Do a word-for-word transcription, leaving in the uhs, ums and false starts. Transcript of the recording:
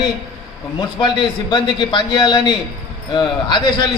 Municipality సిబ్బందికి పనిచేయాలని ఆ, ఆదేశాలు.